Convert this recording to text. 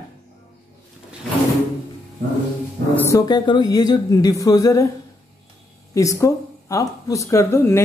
सो क्या करो, ये जो डिफ्रोजर है इसको आप पुश कर दो।